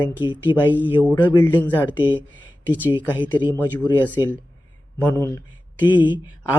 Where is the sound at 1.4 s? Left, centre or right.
Centre.